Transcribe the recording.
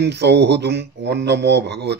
సౌహృదం. ఓం నమో భగవతే.